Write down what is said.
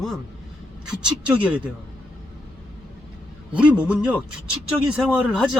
규칙적이어야 돼요. 우리 몸은요, 규칙적인 생활을 하지